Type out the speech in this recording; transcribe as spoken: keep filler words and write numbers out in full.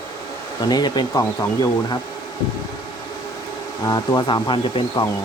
ตัวนี้จะเป็นกล่อง สองยู นะครับ ตัว สามพัน จะเป็นกล่อง